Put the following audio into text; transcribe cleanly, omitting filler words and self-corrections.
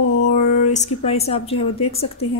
और इसकी प्राइस आप जो है वो देख सकते हैं।